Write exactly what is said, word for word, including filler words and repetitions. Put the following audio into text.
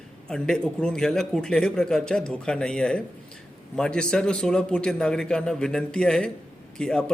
अंडे उकडून घ्यायला कुठल्याही प्रकारचा धोका नाही आहे. माझी सर्व सोलापूरच्या नागरिकांना विनंती आहे की आपण.